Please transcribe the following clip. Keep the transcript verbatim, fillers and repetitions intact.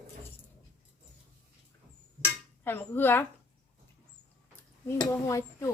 ใส่มะเขือ มีหัวหอยจุ